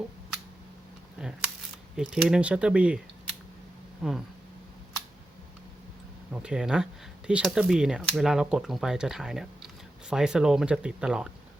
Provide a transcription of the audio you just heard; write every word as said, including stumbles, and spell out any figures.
อ่ะอีกทีหนึ่งชัตเตอร์ B อืม โอเคนะ ที่ชัตเตอร์ B เนี่ย เวลาเรากดลงไปจะถ่ายเนี่ย ไฟ slow มันจะติดตลอด